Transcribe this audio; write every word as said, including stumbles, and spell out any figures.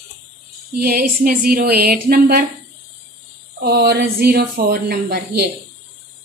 ये इसमें zero eight number और zero four number ये।